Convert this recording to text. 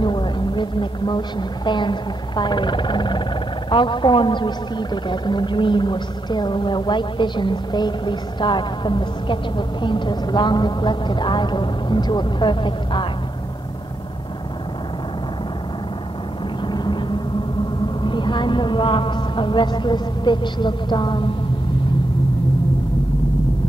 In rhythmic motion fans with fiery flame. All forms receded as in a dream were still, where white visions vaguely start from the sketch of a painter's long-neglected idol into a perfect art. Behind the rocks a restless bitch looked on.